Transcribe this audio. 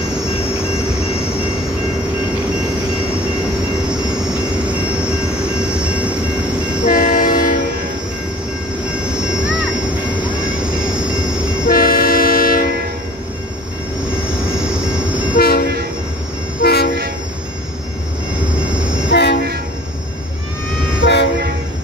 (no speech)